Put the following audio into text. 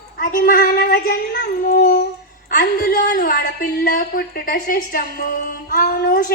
అది మానవ జన్మము. అందులోను ఆడపిల్ల పుట్టుట శ్రేష్టము. అవును.